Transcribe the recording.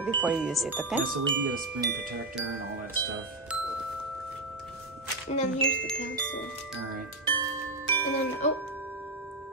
Before you use it, okay? Yeah, so we can get a screen protector and all that stuff. And then here's the pencil. All right. And then, oh.